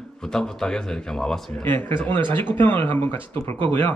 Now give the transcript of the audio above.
부탁부탁해서 이렇게 한번 와봤습니다. 예, 그래서 오늘 49평을 한번 같이 또 볼 거고요.